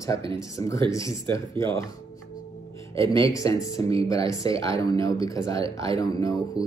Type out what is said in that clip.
Tapping into some crazy stuff, y'all. It makes sense to me, but I say I don't know because I don't know who.